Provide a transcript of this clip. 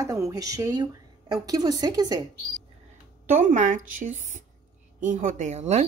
Cada um recheio é o que você quiser. Tomates em rodela.